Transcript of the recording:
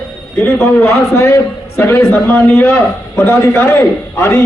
दिलीप भाऊ वाघ साहेब, सगळे सन्माननीय पदाधिकारी आणि.